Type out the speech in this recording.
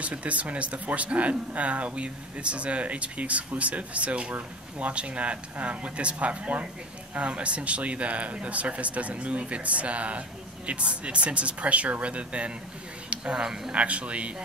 With this one is the ForcePad. This is a HP exclusive, so we're launching that with this platform. Essentially, the surface doesn't move. It senses pressure rather than actually